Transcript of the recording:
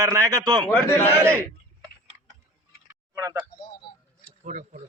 నాయకత్వం.